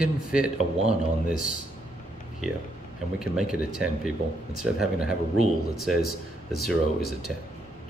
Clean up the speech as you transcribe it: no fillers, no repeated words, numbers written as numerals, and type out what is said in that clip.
Can fit a 1 on this here, and we can make it a 10, people, instead of having to have a rule that says a 0 is a 10.